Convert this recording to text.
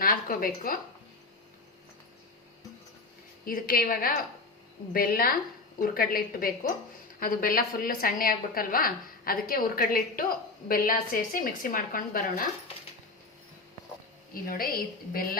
ನಾದ್ಕೋಬೇಕು. ಇದಕ್ಕೆ ಇವಾಗ ಬೆಲ್ಲ, ಹುರ್ಕಡ್ಲೆ ಹಿಟ್ಟು ಬೇಕು. ಅದು ಬೆಲ್ಲ ಫುಲ್ ಸಣ್ಣ ಆಗ್ಬೇಕಲ್ವಾ, ಅದಕ್ಕೆ ಹುರ್ಕಡ್ಲೆ ಹಿಟ್ಟು ಬೆಲ್ಲ ಸೇರಿಸಿ ಮಿಕ್ಸಿ ಮಾಡ್ಕೊಂಡು ಬರೋಣ. ಇಲ್ಲಿ ನೋಡಿ, ಈ ಬೆಲ್ಲ.